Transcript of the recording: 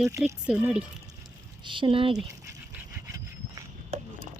Tricks ನೋಡಿ, ಚೆನ್ನಾಗಿ.